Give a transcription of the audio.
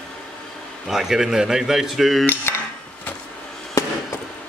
Right, get in there. Now to do.